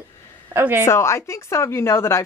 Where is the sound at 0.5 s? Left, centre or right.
Right.